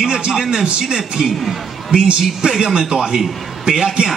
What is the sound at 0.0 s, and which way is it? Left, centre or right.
A man's voice, centre.